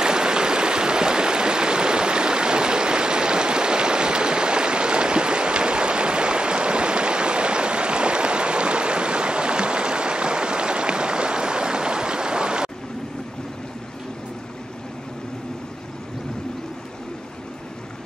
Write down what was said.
(no speech)